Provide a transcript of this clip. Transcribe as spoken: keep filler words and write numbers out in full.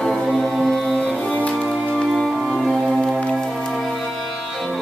(no speech)